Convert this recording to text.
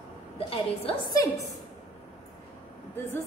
The eraser sinks. This is